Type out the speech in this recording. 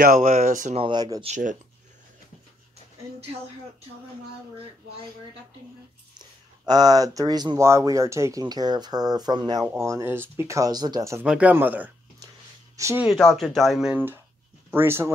Jealous and all that good shit. And tell them why we're adopting her. The reason why we are taking care of her from now on is because the death of my grandmother. She adopted Diamond recently.